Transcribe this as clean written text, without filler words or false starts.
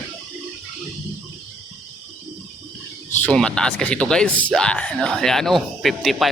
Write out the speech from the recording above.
So mataas kasi ito, guys. Ano, 55.